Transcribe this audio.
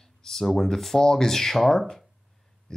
So when the fog is sharp,